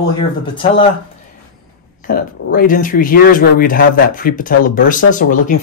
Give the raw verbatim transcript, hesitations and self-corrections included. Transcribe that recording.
Here of the patella, kind of right in through here is where we'd have that prepatella bursa. So we're looking